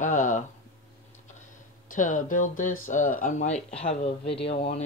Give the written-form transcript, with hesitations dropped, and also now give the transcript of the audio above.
To build this, I might have a video on